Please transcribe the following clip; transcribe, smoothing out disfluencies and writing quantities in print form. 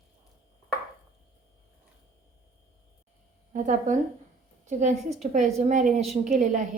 आता आपण chicken 65चे marination केलेलं आहे.